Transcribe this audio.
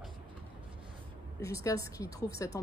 Jusqu'à ce qu'il trouve cette